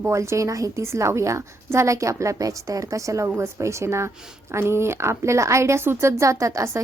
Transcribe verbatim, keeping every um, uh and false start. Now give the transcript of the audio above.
Ball chain आहे तीच लावूया. झाला की आपला पॅच तयार. कशाला उगाच पैसे ना, आणि आपल्याला आयडिया सुचत जातात असं.